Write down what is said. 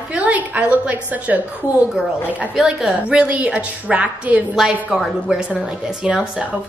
I feel like I look like such a cool girl. Like, I feel like a really attractive lifeguard would wear something like this, you know? So hopefully